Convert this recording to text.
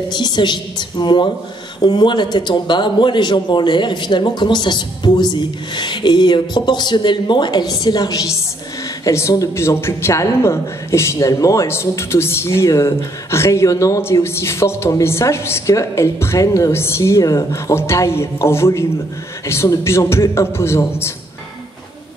Petit s'agitent moins, ont moins la tête en bas, moins les jambes en l'air et finalement commencent à se poser. Et proportionnellement, elles s'élargissent. Elles sont de plus en plus calmes et finalement, elles sont tout aussi rayonnantes et aussi fortes en message puisqu'elles prennent aussi en taille, en volume. Elles sont de plus en plus imposantes.